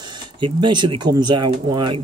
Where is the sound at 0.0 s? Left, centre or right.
Centre.